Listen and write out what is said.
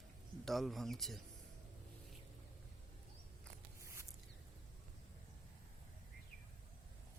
ডাল ভাঙছে।